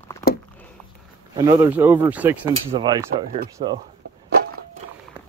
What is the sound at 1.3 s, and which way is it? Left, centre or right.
Speech, centre.